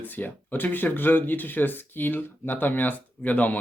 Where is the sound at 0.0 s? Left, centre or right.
Left.